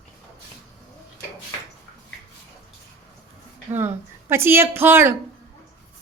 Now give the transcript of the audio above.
હા, પછી એક ફળ.